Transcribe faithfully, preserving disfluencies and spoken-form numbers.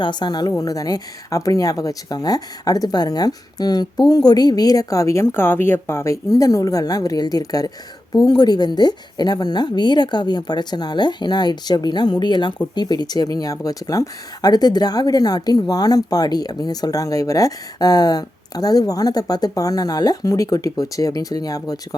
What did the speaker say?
ராசானாலும் ஒன்று தானே அப்படி ஞாபகம் வச்சுக்கோங்க. அடுத்து பாருங்கள், பூங்கொடி, வீரகாவியம், காவியப்பாவை இந்த நூல்கள்லாம் இவர் எழுதியிருக்காரு. பூங்கொடி வந்து என்ன பண்ணால் வீரகாவியம் படைச்சனால என்ன ஆயிடுச்சு அப்படின்னா முடியெல்லாம் கொட்டி போயிடுச்சு அப்படின்னு ஞாபகம் வச்சுக்கலாம். அடுத்து திராவிட நாட்டின் வானம் பாடி அப்படின்னு சொல்கிறாங்க இவரை. அதாவது வானத்தை பார்த்து பாடினால முடி கொட்டி போச்சு அப்படின்னு சொல்லி ஞாபகம் வச்சுக்கோங்க.